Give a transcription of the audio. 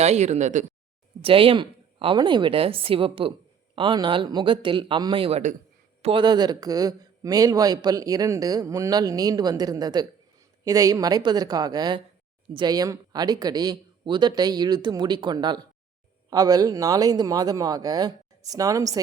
இருந்தது. ஜெயம் அவனை விட சிவப்பு. ஆனால் முகத்தில் அம்மை வடு. போதாதற்கு மேல்வாய்ப்பல் இரண்டு முன்னால் நீண்டு வந்திருந்தது. இதை மறைப்பதற்காக ஜெயம் அடிக்கடி உதட்டை இழுத்து மூடிக்கொண்டாள். அவள் 4-5 மாதமாக ஸ்நானம்.